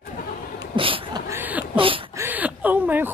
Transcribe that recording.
Oh mijn.